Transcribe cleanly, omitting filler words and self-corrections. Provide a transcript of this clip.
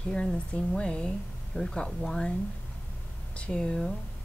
Here in the same way, here we've got 1, 2,